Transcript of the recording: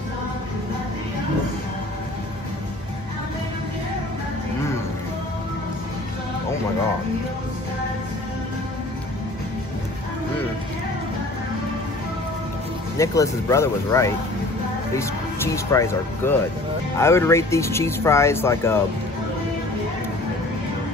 Oh my god. Nicholas's brother was right. These cheese fries are good. I would rate these cheese fries like a